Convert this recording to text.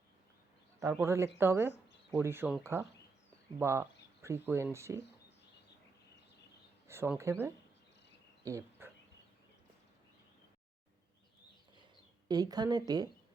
তারপরে লিখতে হবে পরিসংখ্যা বা ফ্রিকোয়েন্সি, সংক্ষেপে এফ। এইখানেতে।